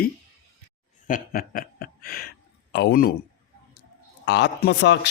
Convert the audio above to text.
అవును, ఆత్మసాక్షి.